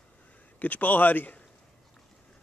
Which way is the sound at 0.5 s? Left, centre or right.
Left.